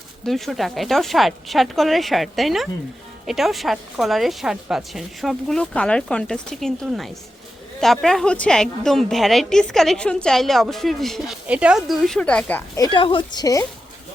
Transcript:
200 টাকা। এটাও shirt, shirt কলারের shirt, তাই না? এটাও শার্ট কলারের শার্ট পাচ্ছেন। সবগুলো কালার কন্ট্রাস্টই কিন্তু নাইস। তারপরে হচ্ছে একদম ভ্যারাইটিস কালেকশন চাইলে অবশ্যই, এটাও 200 টাকা। এটা হচ্ছে।